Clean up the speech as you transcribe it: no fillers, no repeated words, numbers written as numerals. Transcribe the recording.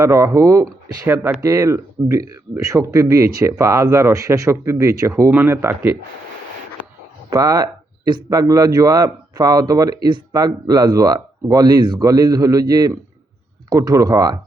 রহু, সে তাকে শক্তি দিয়েছে। ফা আজার, সে শক্তি দিয়েছে, হু মানে তাকে। ফা ইস্তাগলা জোয়া, ফা অথবা ইস্তাগলা জোয়া, গলিজ, গলিজ হলো যে কঠোর হওয়া।